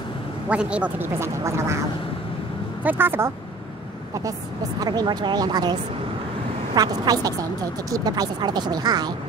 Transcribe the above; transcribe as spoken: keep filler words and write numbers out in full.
Wasn't able to be presented, wasn't allowed. So it's possible that this, this Evergreen Mortuary and others practiced price fixing to, to keep the prices artificially high.